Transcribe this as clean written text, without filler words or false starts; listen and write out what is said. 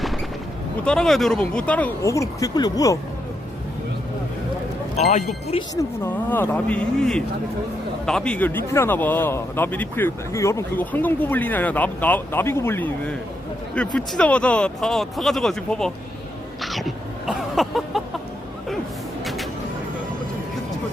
뭐 따라가야 돼, 여러분. 뭐 따라 어그로 개끌려. 뭐야? 아, 이거 뿌리시는구나. 나비. 나비 이거 리필하나봐. 나비 리필. 이거 여러분, 그거 황금 고블린이 아니라 나비 고블린이네. 이거 붙이자마자 다 가져가. 지금 봐봐.